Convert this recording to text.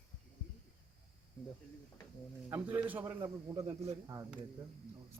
আমি তুলে দিই সবার, আপনি ফোনটা দেন, তুলে দিই। হ্যাঁ, দে তো।